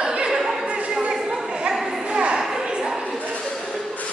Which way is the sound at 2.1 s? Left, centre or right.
Right.